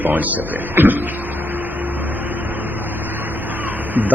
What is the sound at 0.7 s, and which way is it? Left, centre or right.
Printer, right.